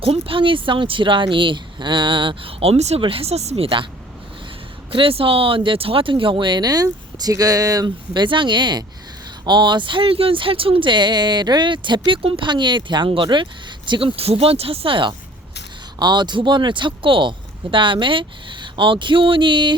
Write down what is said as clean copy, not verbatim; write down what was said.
곰팡이성 질환이 엄습을 했었습니다. 그래서 이제 저 같은 경우에는 지금 매장에 살균 살충제를 잿빛 곰팡이에 대한 거를 지금 2번 쳤어요. 2번을 쳤고, 그 다음에 기온이